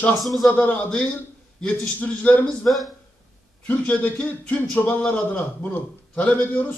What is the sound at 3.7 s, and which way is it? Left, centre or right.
Speech, left.